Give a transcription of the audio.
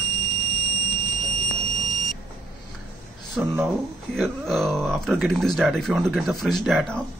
So now here, after getting this data, if you want to get the fresh data,